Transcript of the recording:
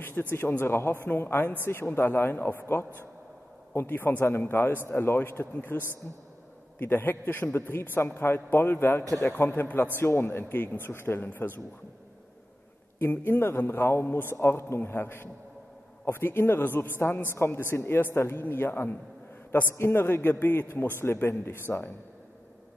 Richtet sich unsere Hoffnung einzig und allein auf Gott und die von seinem Geist erleuchteten Christen, die der hektischen Betriebsamkeit Bollwerke der Kontemplation entgegenzustellen versuchen. Im inneren Raum muss Ordnung herrschen. Auf die innere Substanz kommt es in erster Linie an. Das innere Gebet muss lebendig sein.